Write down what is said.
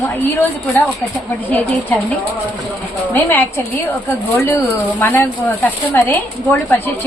ఈ రోజు కూడా ఒకటి షేర్ చేయొచ్చండి. మేము యాక్చువల్లీ ఒక గోల్డ్, మన కస్టమరే గోల్డ్ పర్చేస్.